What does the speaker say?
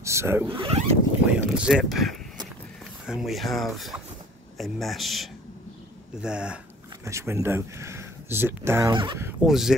So we unzip and we have a mesh there, mesh window, zip down. All the